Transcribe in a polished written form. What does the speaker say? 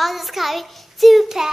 It's gonna be super.